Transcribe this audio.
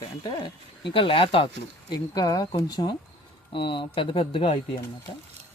అంటే ఇంకా లేత ఆకులు ఇంకా కొంచెం పెద్ద పెద్దగా అవుతాయి అన్నమాట.